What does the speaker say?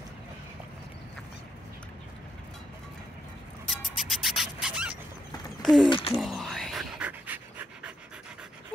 Good boy.